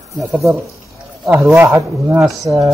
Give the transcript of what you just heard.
نعتبر أهل واحد وناس.